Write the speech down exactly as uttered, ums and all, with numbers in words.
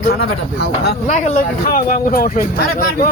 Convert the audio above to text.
খানা বেটা। না খেলে খাওয়াবো, আমাকে সমস্যা কি?